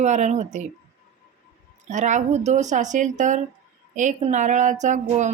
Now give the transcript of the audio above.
निवारण होते. राहू दोष असेल तर एक नारळाचा.